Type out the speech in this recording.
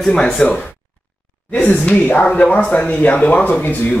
Myself. This is me. I'm the one standing here. I'm the one talking to you.